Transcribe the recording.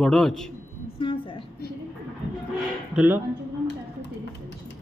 ବଡ଼ ଅଛି। ହଁ ସାର୍। ଦେଲ। 5 ଗ୍ରାମ 430 ଅଛି।